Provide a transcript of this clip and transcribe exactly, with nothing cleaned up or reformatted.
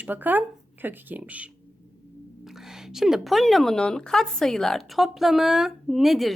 Bakın kök ikiymiş. Şimdi polinomunun katsayılar toplamı nedir?